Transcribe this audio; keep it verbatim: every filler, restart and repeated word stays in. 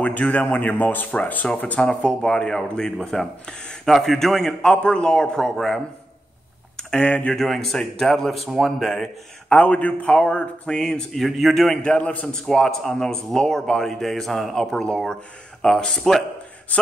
Would do them when you're most fresh. So if it's on a full body, I would lead with them. Now, if you're doing an upper lower program and you're doing, say, deadlifts one day, I would do power cleans. You're, you're doing deadlifts and squats on those lower body days on an upper lower uh, split.